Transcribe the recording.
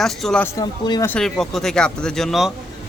আজ চলে আসলাম পূর্ণিমা শাড়ির পক্ষ থেকে আপনাদের জন্য।